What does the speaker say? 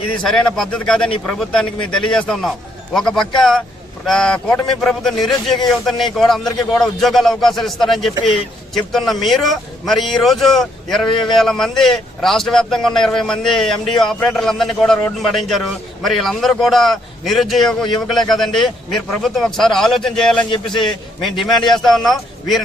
ఇది సరైన పద్ధతి కాదని ఈ ప్రభుత్వానికి మేము తెలియజేస్తున్నాం. ఒక పక్క కూటమి ప్రభుత్వం నిరుద్యోగ యువతని కూడా అందరికీ కూడా ఉద్యోగాల అవకాశాలు ఇస్తారని చెప్తున్న మీరు మరి ఈ రోజు 20,000 మంది రాష్ట్ర వ్యాప్తంగా ఉన్న 20 మంది ఎండియూ ఆపరేటర్లందరినీ కూడా రోడ్డును పడించారు. మరి వీళ్ళందరూ కూడా నిరుద్యోగ యువకులే కదండి. మీరు ప్రభుత్వం ఒకసారి ఆలోచన చేయాలని చెప్పేసి మేము డిమాండ్ చేస్తా ఉన్నాం. వీరి.